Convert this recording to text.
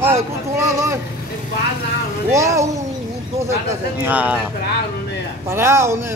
ہاں، تو تھوڑا سا۔ وہ دوسرے کا۔ ہاں۔ بھرا ہونے۔